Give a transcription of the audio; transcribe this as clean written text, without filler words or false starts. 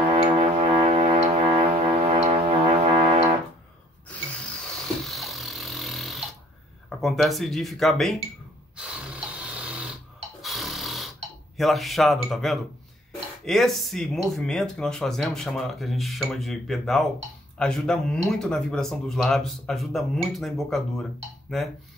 Acontece de ficar bem relaxado, tá vendo? Esse movimento que nós fazemos, que a gente chama de pedal, ajuda muito na vibração dos lábios, ajuda muito na embocadura, né?